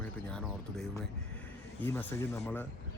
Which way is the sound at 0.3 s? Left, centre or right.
Centre.